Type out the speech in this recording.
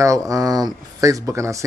Out Facebook and I seen.